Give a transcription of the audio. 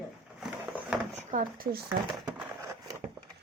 Şunu çıkartırsak.